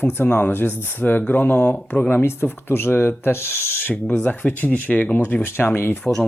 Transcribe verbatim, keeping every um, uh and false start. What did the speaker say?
Funkcjonalność. Jest grono programistów, którzy też jakby zachwycili się jego możliwościami i tworzą.